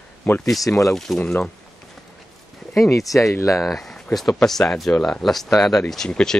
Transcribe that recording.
moltissimo l'autunno. E inizia questo passaggio, la strada di 500